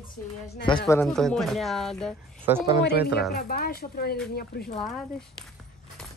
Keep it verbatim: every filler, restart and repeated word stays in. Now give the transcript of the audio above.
Né? Só esperando tua entrada. Molhada. Uma Só esperando tua entrada. orelhinha Pra baixo, outra orelhinha pros lados.